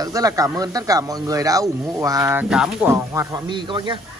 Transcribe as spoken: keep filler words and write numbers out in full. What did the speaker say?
Rất là cảm ơn tất cả mọi người đã ủng hộ cám của Hoạt Họa Mi các bác nhé.